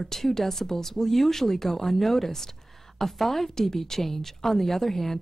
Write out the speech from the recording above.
2 decibels will usually go unnoticed. A 5 dB change, on the other hand,